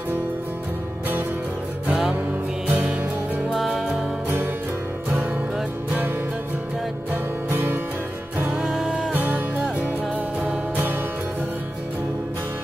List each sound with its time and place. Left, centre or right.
1.9 s music: centre
3.5 s music: centre
5.1 s music: right
7.1 s music: right
8.5 s music: centre
9.1 s music: right